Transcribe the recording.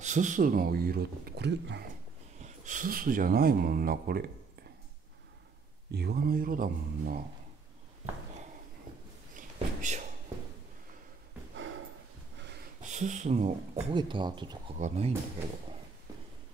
すすの色、これすすじゃないもんな、これ岩の色だもんな。よいしょ。すすの焦げた跡とかがないんだけど。